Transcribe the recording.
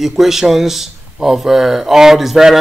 Equations of all these.